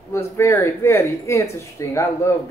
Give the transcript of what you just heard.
Looks very, very interesting. I love